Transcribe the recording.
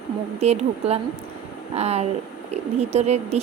মুখ দিয়ে ঢুকলাম। আর ভিতরের।